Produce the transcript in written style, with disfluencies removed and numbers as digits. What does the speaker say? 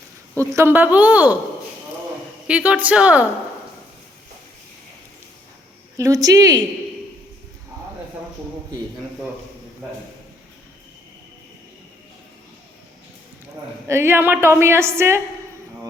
উত্তম বাবু, কি করছো? লুচি? আর এছাড়া করবো কি, এখানে তো। এই আমার টমি আসছে।